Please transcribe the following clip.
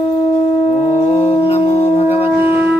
ॐ नमो भगवते।